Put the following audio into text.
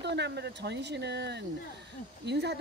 포도나무를 전시는 인사동.